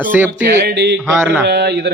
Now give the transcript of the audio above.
Safety. ಹಾ ಅಣ್ಣ. ಇದ್ರ.